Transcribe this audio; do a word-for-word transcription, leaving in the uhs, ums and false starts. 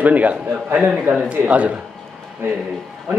निकाल्ने। फाइनल निकाल्ने चाहिँ। हजुर। ए। अनि।